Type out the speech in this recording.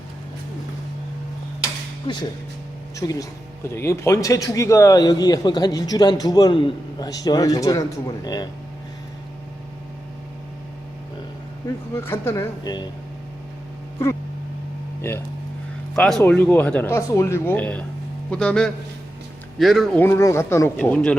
끝이에요. 주기를 그죠. 이게 번체 주기가 여기 보니까 한 일주일에 한 두 번 하시죠. 저거. 일주일에 한 두 번 해요. 예. 그거 간단해요. 예. 그리고 예. 가스 올리고 하잖아요. 가스 올리고 예. 그다음에 얘를 on으로 갖다 놓고 예, 운전.